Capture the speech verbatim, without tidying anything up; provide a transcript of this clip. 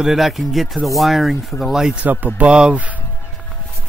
So that I can get to the wiring for the lights up above.